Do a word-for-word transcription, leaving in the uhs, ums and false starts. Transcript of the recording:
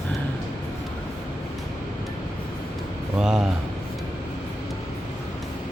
와.